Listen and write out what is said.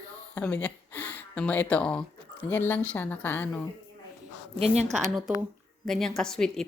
Sabi niya, naman ito oh. Ganyan lang siya, nakaano. Ganyan ka ano to. Ganyan ka sweet ito.